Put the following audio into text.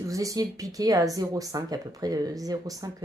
Vous essayez de piquer à 0,5, à peu près 0,5.